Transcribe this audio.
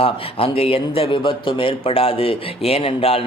அங்கு எந்த விபத்தும் ஏற்படாது. ஏனென்றால்